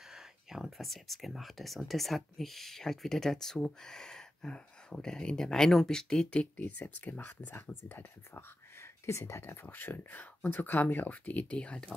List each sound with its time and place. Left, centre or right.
0.1 s speech: centre
6.3 s speech: left
9.0 s speech: left
9.7 s speech: left